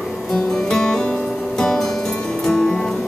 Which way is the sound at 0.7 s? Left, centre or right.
Centre.